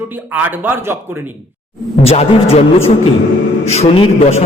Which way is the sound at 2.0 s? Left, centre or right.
Left.